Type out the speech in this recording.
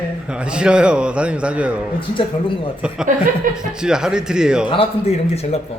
안 싫어요. 사장님 사줘요. 진짜 별론 것 같아. 진짜 하루 이틀이에요. 안 아픈데 이런 게 제일 나빠.